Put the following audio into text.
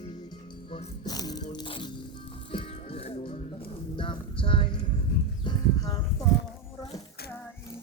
ผลบุญ เพื่อหนุนนำใจ หากปองรักใคร